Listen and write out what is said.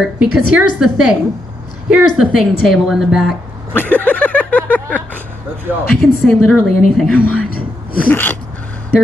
Because here's the thing. Here's the thing, table in the back. I can say literally anything I want.